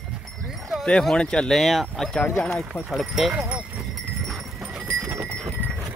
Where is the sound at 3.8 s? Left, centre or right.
Centre.